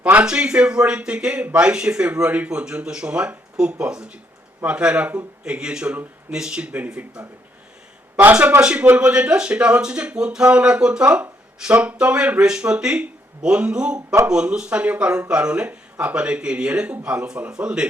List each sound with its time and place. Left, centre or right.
0.0 s speech: right
8.2 s speech: right